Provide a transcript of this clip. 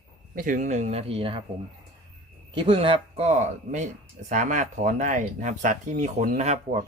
ไม่ถึง1 นาทีนะครับผม ขี้ผึ้งนะครับก็ไม่สามารถถอนได้นะครับ สัตว์ที่มีขนนะครับพวก